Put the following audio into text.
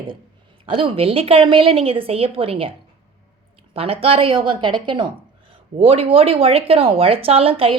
அதுவும் வெள்ளிக்கிழமையில் நீங்கள் இதை செய்ய போகிறீங்க. பணக்கார யோகம் கிடைக்கணும். ஓடி ஓடி உழைக்கிறோம், உழைச்சாலும் கையில்.